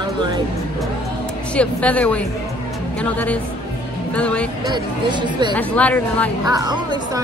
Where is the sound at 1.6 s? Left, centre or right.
Centre.